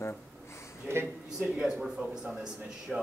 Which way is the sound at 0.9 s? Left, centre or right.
Right.